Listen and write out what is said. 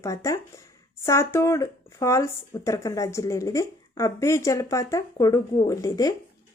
ಸಾತೋಡ್ falls Uttara Kannada ಜಿಲ್ಲೆಯಲ್ಲಿದೆ. Abbey ಜಲಪಾತ ಕೊಡಗುವಲ್ಲಿದೆ.